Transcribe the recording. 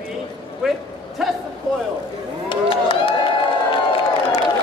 With Tesla Coil.